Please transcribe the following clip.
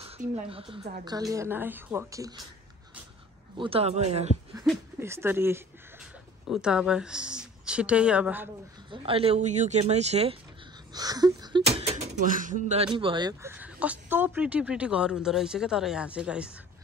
तिमीलाई मात्र जाडो। Kali and I walking. उता अब यहाँ यसरी उता अब छिटै अब अहिले ऊ युकेमै छे भन्दा नि भयो। कस्तो प्रिटी प्रिटी घर हुँदो रहेछ क्या तर यहाँ चाहिँ गाइस।